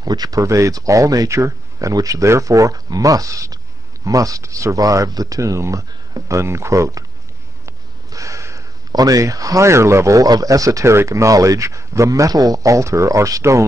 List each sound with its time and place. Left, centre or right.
0.0 s speech: right
7.6 s a sound: right
8.9 s speech: right